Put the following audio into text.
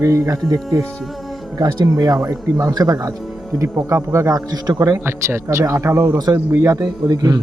এই গাছটি দেখতে এসেছি। এই গাছটি একটি মাংসেতা গাছ, যেটি পোকাকে আকৃষ্ট করে। আচ্ছা। তাদের আঠালো রসের ইয়াতে ওদিকে।